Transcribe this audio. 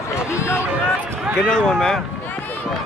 Get another one, man.